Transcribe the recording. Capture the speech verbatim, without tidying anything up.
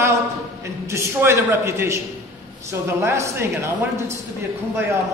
Out and destroy their reputation. So the last thing, and I wanted this to be a kumbaya.